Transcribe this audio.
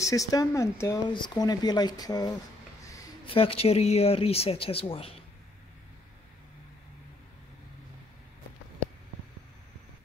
System, and it's gonna be like factory reset as well.